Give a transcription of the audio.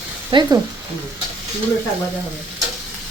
তাই তো? মূলো শাক ভাজা হবে।